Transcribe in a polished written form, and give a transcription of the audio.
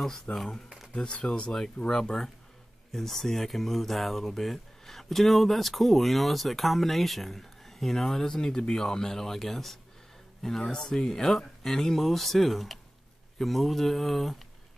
Else though, this feels like rubber. You can see I can move that a little bit. But you know, that's cool. You know, it's a combination. You know, it doesn't need to be all metal, I guess. You know, let's see. Yep, and he moves too. You can move the